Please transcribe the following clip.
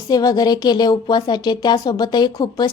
वगैरे केले उपवासाचे, त्यासोबतही खूपच.